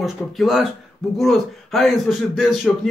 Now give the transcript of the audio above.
Copchilaș, bucuros, hai în sfârșit des și o.